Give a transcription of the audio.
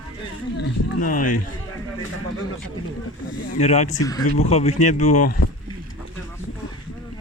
No i reakcji wybuchowych nie było.